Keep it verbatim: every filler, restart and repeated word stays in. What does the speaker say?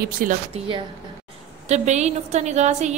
सी लगती है। तबई नुक्ता निगाह से।